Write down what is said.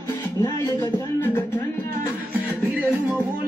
Naye katana katana. Ire lumo.